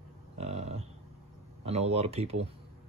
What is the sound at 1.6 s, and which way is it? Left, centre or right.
Speech, centre.